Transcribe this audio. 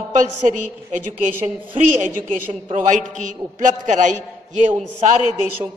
Compulsory education, free education provide की, उपलब्ध कराई। ये उन सारे देशों।